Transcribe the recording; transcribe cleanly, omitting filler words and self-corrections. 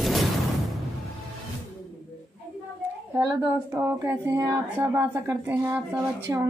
Hello दोस्तों, कैसे हैं आप सब? आशा करते हैं आप सब अच्छे होंगे।